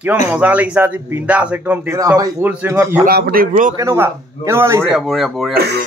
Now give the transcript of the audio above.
কিমান মজা লাগিছে আজি, বিন্দাছ একদম টিপটপ ফুল চুইঙত ফাটাফাটি। ব্ৰ, কেনেকুৱা লাগিছে? বঢ়িয়া, বঢ়িয়া, বঢ়িয়া।